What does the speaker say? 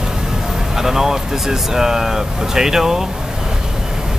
I don't know if this is a potato.